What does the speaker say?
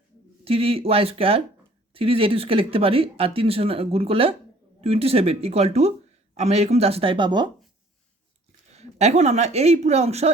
Three y square, three z square লিখতে পারি। আর তিন গুণ করলে 27 ইকুয়াল টু আমরা এরকম যা আছে তাই পাবো। এখন আমরা এই পুরো অংশ।